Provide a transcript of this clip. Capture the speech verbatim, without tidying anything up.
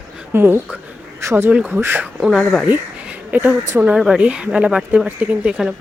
মুখ সজল ঘোষ, ওনার বাড়ি। এটা হচ্ছে ওনার বাড়ি। বেলা বাড়তে বাড়তে কিন্তু এখানে।